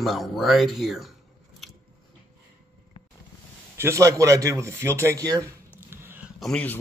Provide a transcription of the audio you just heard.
Mount right here. Just like what I did with the fuel tank here, I'm going to use